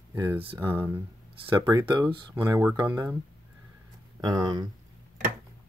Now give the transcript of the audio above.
Is separate those when I work on them.